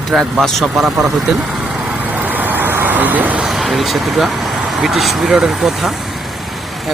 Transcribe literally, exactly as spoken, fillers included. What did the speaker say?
Truck, বাস সব পারাপার হতেন। এই যে রেল সেতুটা ব্রিটিশ পিরিয়ডের কথা।